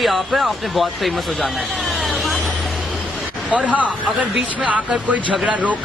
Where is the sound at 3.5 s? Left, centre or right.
Right.